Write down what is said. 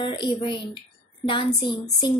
Event, dancing, singing.